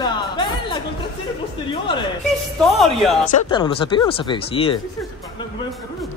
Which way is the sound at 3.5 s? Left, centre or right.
Centre.